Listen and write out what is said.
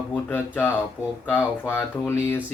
พุทธเจ้าปกเกล้าฝ่าธุลี